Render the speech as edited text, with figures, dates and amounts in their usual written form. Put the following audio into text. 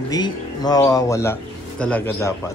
Hindi mawawala talaga dapat.